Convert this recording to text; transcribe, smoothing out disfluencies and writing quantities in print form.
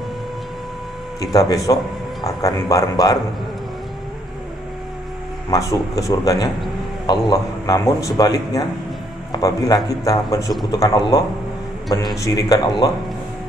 Kita besok akan bareng-bareng masuk ke surganya Allah. Namun sebaliknya, apabila kita mensekutukan Allah, mensyirikan Allah,